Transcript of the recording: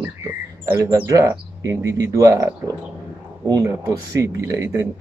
Aveva già individuato una possibile identità.